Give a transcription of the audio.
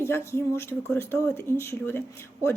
Як її можуть використовувати інші люди. Отже,